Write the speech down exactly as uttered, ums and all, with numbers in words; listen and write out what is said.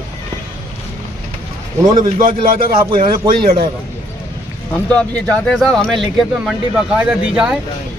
उन्होंने विश्वास दिलाया था कि आपको यहाँ से कोई नहीं हटाएगा। हम तो अब ये चाहते हैं साहब, हमें लिखित में मंडी बाकायदा दी जाए।